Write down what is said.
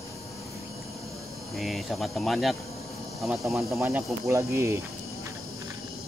Nih sama temannya, sama teman-temannya kumpul lagi.